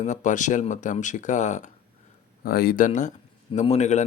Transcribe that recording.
Partial ಮತ್ತು ಆಂಶಿಕ ಇದನ್ನು ನಮೂನೆಗಳನ್ನು.